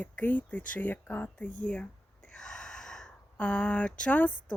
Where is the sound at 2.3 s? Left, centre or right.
Centre.